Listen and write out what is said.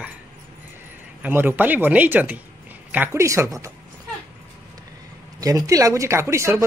ଆମ ରୂପାଲି ବନେଇଛନ୍ତି କାକୁଡ଼ି ସରବତ। କେମିତି ଲାଗୁଛି କାକୁଡ଼ି ସରବତ?